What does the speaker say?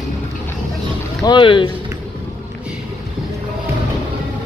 Oi.